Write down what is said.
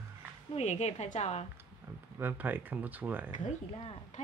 录影也可以拍照啊。那拍看不出来啊。可以啦，拍。